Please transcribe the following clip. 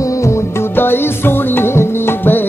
जुदाई सोहणिए नी।